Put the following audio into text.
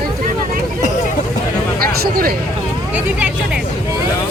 100 করে। এই দুইটা একজনের।